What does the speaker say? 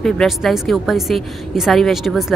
पे bread slice के ऊपर इसे ये सारी वेजिटेबल्स।